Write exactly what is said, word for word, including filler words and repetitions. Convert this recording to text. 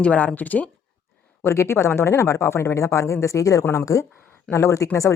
வர ஆரம்பிச்சிடுச்சு. ஒரு கெட்டி பதம் வந்த உடனே நம்ம அடுப்பு ஆஃப் பண்ணிட வேண்டியதான். பாருங்கள், இந்த ஸ்டேஜில் இருக்கணும் நமக்கு. நல்ல ஒரு திக்னஸாக.